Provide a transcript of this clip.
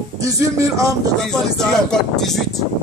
18 000 hommes des enfants Ils ont tué d'Israël. Encore 18.